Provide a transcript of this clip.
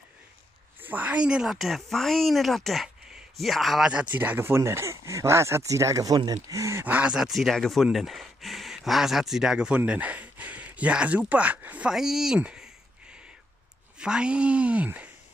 Feine Lotte, feine Lotte. Ja, was hat sie da gefunden? Was hat sie da gefunden? Was hat sie da gefunden? Was hat sie da gefunden? Ja, super. Fein. Fein.